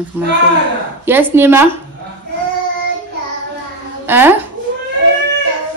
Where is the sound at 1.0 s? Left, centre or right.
Centre.